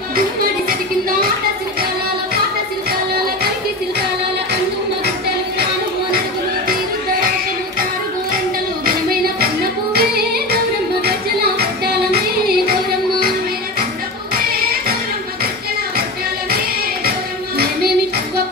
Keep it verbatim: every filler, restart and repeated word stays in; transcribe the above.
గుమ్మడి చెట్టు కింద ఆట సిల్కాలాల పాట సిల్కాలాల కలికి సిల్కాలాల కందుమ్మ గుడ్డలు తాను నడుగులు తీరుద్దరాశలు తారు గోరంటలు ఘనమైన పొన్న పువ్వే గౌరమ్మ గజ్జల కొట్టాలమే గౌరమ్మ. ఏమేమి పువ్వ.